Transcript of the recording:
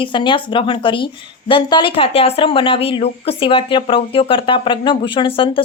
સંન્યાસ ગ્રહણ કરી દંતાલી ખાતે આશ્રમ બનાવી લોક સેવાકીય પ્રવૃત્તિઓ કરતા પ્રજ્ઞભૂષણ સંત.